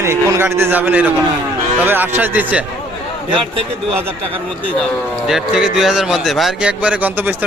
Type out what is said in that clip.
কোন গাড়িতে যাবেন এরকম, তবে আশ্বাস দিচ্ছে 1.5 থেকে 2,000 টাকার মধ্যেই যাবে। 1.5 থেকে 2,000 মধ্যে। ভাইয়ের কি একবারে গন্তব্যস্থল?